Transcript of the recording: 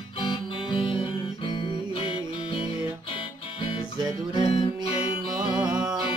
زادونا هم يا يما.